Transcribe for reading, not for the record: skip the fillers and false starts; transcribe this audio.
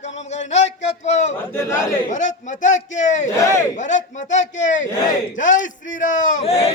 కమలం గారి నాయకత్వం. భరత్ మాతా కే, భరత్ మాతా కే, జై శ్రీరామ్.